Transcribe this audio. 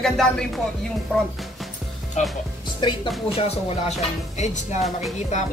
Gandaan rin po yung front. Opo. Straight na po siya, so wala siyang edge na makikita.